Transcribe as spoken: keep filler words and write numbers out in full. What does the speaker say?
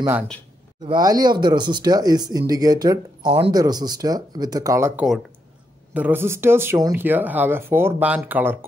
Demand. The value of the resistor is indicated on the resistor with a color code. The resistors shown here have a four band color code.